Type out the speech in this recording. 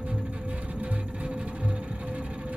(no speech)